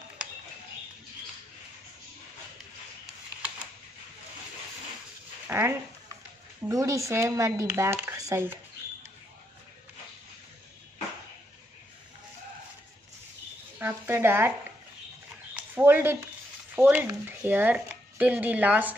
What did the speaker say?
And do the same at the back side. After that, fold here till the last.